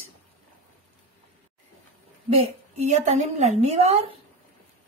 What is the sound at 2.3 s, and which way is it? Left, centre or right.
Speech, right.